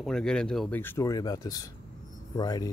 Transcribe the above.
I want to get into a big story about this variety.